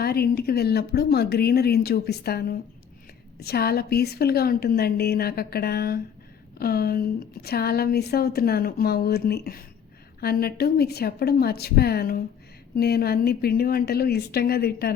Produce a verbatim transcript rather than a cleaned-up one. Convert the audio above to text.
ఇంటికి వెళ్ళినప్పుడు మా గ్రీనరీని చూపిస్తాను. చాలా పీస్ఫుల్గా ఉంటుందండి నాకు అక్కడ. చాలా మిస్ అవుతున్నాను మా ఊరిని. అన్నట్టు మీకు చెప్పడం మర్చిపోయాను, నేను అన్ని పిండి వంటలు ఇష్టంగా తింటాను.